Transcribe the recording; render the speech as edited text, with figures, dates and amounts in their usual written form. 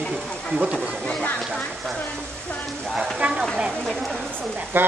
คือวัตถุประสงค์หลักๆในการก่อสร้าง นะครับ การออกแบบทำไมต้องเป็นรูปทรงแบบ